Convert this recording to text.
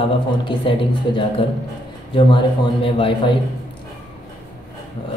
लावा phone की settings पे जाकर जो हमारे फ़ोन में वाईफाई।